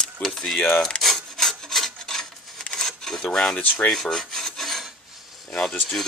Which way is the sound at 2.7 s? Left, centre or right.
Centre.